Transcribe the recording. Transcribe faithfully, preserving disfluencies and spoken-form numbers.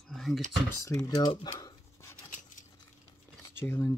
And get some sleeved up. It's Jalen.